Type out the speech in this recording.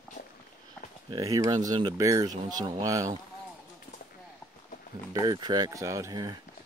Yeah, he runs into bears once in a while. Bear tracks out here.